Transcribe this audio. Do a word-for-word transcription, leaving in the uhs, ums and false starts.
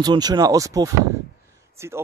So ein schöner Auspuff. Sieht auch